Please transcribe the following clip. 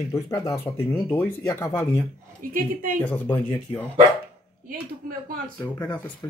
Tem dois pedaços, só tem um, dois e a cavalinha. E o que que tem? E essas bandinhas aqui, ó. E aí, tu comeu quantos? Eu vou pegar essas coisas.